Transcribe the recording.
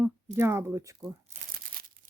Яблучко.